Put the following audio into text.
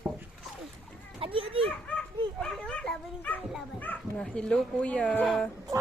Adi, adi. Adi, adi, oh, labay ni kuya, labay. Na, hello, kuya.